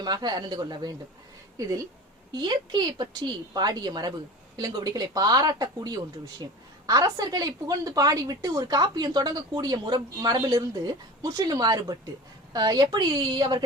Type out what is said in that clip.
அறிந்து கொள்ள வேண்டும். இதில் இயற்கையை பற்றி பாடிய மரபு இளங்கோவடிகளை பாராட்டக்கூடிய ஒன்று விஷயம். அரசர்களை புகழ்ந்து பாடிவிட்டு ஒரு காப்பியம் தொடங்கக்கூடிய மரபிலிருந்து முற்றிலும் மாறுபட்டு எப்படி அவர்கள்.